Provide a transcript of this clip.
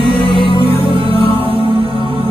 You know.